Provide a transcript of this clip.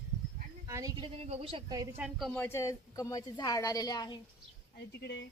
आणि इकडे तुम्ही बघू शकता, इथे छान कमळाचे झाड आलेले आहे आणि तिकडे.